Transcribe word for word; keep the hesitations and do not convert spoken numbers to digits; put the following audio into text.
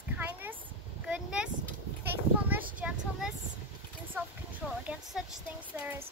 Kindness, goodness, faithfulness, gentleness, and self-control. Against such things there is